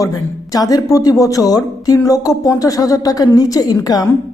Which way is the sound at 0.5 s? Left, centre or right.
Left.